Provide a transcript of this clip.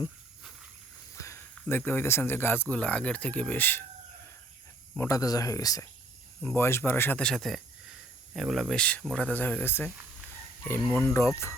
দেখতে পাইতেছেন যে গাছগুলো আগের থেকে বেশ মোটা তাজা হয়ে গেছে। বয়স বাড়ার সাথে সাথে এগুলো বেশ মোটা তাজা হয়ে গেছে। এই মন্ডপ।